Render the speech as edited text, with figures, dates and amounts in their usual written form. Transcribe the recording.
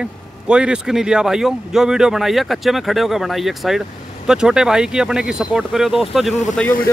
कोई रिस्क नहीं लिया भाइयों, जो वीडियो बनाई है कच्चे में खड़े होकर बनाई है एक साइड। तो छोटे भाई की अपने की सपोर्ट करो दोस्तों, जरूर बताइए वीडियो।